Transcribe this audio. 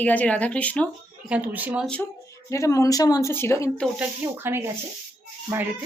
আছে রাধাকৃষ্ণ, এখানে তুলসী মঞ্চ, এটা একটা মনসা মঞ্চ ছিল, কিন্তু ওটা গিয়ে ওখানে গেছে বাইরেতে।